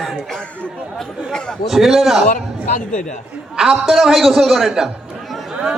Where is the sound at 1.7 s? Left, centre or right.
Centre.